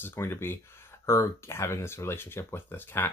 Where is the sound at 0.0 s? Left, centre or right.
Left.